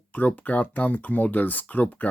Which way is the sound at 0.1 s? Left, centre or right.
Left.